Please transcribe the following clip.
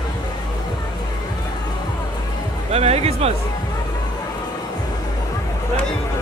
Bye, Merry Christmas.